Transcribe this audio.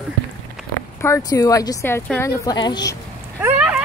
Part 2, I just had to turn on the flash.